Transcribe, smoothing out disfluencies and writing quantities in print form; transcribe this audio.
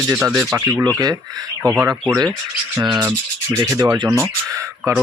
যে তাদের পাখিগুলোকে কভার আপ করে রেখে দেওয়ার জন্য, কারণ।